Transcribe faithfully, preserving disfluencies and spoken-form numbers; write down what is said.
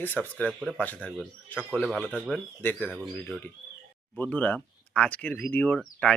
Subscribe করে পাশে থাকবেন। সকলে ভালো থাকবেন, দেখতে থাকুন ভিডিওটি। বন্ধুরা, আজকের ভিডিওর।